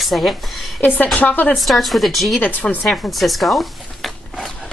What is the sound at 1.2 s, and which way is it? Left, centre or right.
Speech, left.